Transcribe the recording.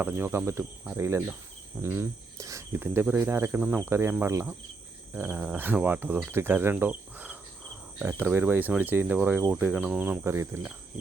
പറഞ്ഞു നോക്കാൻ പറ്റും, അറിയില്ലല്ലോ. ഇതിന്റെ പിറകിൽ ആരൊക്കെയാണെന്ന് നമുക്കറിയാൻ പാടില്ല. വാട്ടർ അതോറിറ്റിക്കാരുണ്ടോ, എത്ര പേര് പൈസ മേടിച്ച് ഇതിന്റെ പുറകെ കൂട്ട് നിൽക്കണമെന്നൊന്നും നമുക്കറിയത്തില്ല.